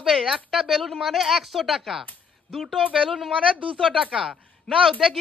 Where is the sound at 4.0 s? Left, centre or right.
Right.